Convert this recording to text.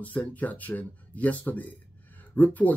St. Catherine yesterday. Reports